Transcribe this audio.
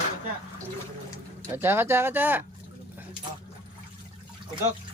Kacha, kacha, kacha. Kudok.